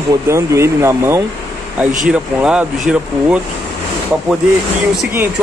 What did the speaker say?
Rodando ele na mão, aí gira para um lado, gira para o outro, para poder. E o seguinte,